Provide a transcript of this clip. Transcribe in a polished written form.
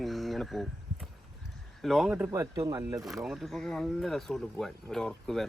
ഇങ്ങനെ പോകും. Long trip ഏറ്റവും നല്ലത്. ലോങ് ട്രിപ്പൊക്കെ നല്ല രസമുണ്ട് പോകാൻ. ഒരു ഉറക്ക്.